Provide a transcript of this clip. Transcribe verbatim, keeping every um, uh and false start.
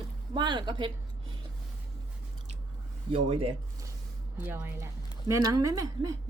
หวานแล้วก็เผ็ด โยยเด้ ยอยแหละ แม่นังแม่แม่แม่.